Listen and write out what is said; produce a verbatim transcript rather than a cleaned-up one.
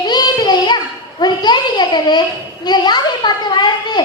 விஐபிகளிடம் ஒரு கேள்வி கேட்டது. நீங்கள் யாரை பார்த்து வளர்ந்து?